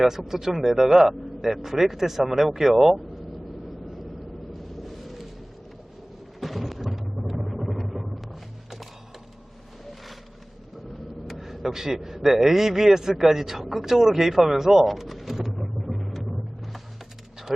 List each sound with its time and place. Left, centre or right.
0.0 s speech: centre
0.3 s a man's voice: centre
4.5 s vehicle: centre
6.4 s thunder: centre
7.0 s vehicle: centre
11.3 s vehicle: centre
11.7 s a man's voice: centre
14.8 s a sound: centre
15.4 s vehicle: centre